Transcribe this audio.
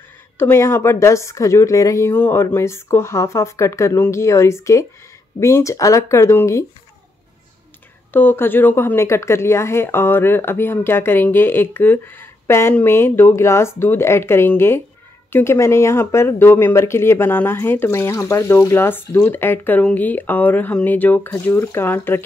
तो मैं यहाँ पर 10 खजूर ले रही हूँ और मैं इसको half half cut कर लूँगी और इसके बीज अलग कर दूँगी। तो खजूरों को हमने कट कर लिया है और अभी हम क्या करेंगे, एक पैन में 2 गिलास दूध ऐड करेंगे। क्योंकि मैंने यहाँ पर 2 मेंबर के लिए बनाना है तो मैं यहाँ पर 2 गिलास दूध ऐड करूँगी। और हमने जो खजूर काट रखे।